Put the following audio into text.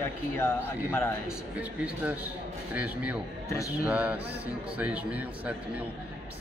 Aquí a Guimarães? As pistas, 3 mil, mas já 5, 6 mil, 7 mil.